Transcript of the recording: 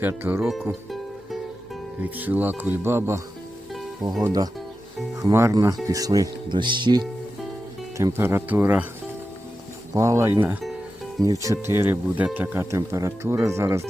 П'ятого року відцвіла кульбаба, погода хмарна, пішли дощі, температура впала і на днів 4 буде така температура. Зараз.